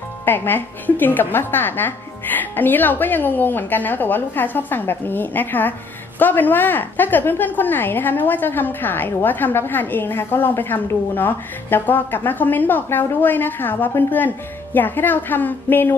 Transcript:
แปลกไหม กินกับมัสตาร์ดนะ อันนี้เราก็ยังงงๆเหมือนกันนะ แต่ว่าลูกค้าชอบสั่งแบบนี้นะคะ ก็เป็นว่าถ้าเกิดเพื่อนๆคนไหนนะคะ ไม่ว่าจะทำขายหรือว่าทำรับประทานเองนะคะ ก็ลองไปทำดูเนาะ แล้วก็กลับมาคอมเมนต์บอกเราด้วยนะคะ ว่าเพื่อนๆอยากให้เราทำเมนู